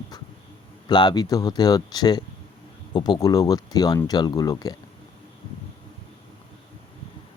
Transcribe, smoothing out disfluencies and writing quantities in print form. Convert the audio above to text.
প্লাবিত হতে হচ্ছে উপকূলবর্তী অঞ্চলগুলোকে।